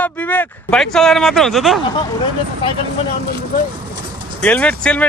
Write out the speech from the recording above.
विवेक, bike चलाएर मात्र हुन्छ त? हेलमेट सेलमेट।